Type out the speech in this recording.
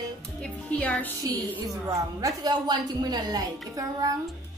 If he or she is wrong. That's the one thing we not like. If you're wrong,